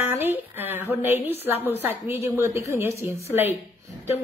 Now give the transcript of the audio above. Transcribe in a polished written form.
នេះអាហ៊ុនណេនេះស្លាប់មើលសាច់វាយើងមើលតិចឃើញជាងស្លេក។